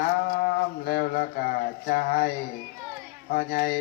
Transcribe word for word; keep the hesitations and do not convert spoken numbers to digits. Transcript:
ำแล้วแล้วก็จะให้ พ่อใหญ่.